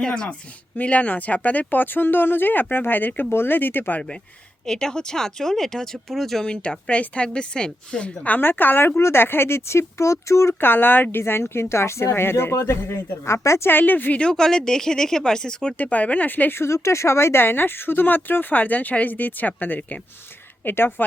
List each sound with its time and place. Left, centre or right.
0.0 s a woman's voice: left
4.6 s speech: centre
6.4 s a woman's voice: centre
8.4 s speech: left
9.0 s a woman's voice: left
10.6 s a woman's voice: left
13.7 s speech: left
14.2 s speech: centre
15.8 s speech: left
16.6 s speech: left
20.7 s speech: left